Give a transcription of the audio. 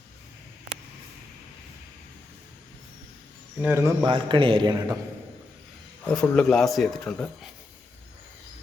പിന്നെ വരുന്നത് ബാൽക്കണി ഏരിയയാണ് കേട്ടോ. അത് ഫുള്ള് ഗ്ലാസ് ചെയ്തിട്ടുണ്ട്.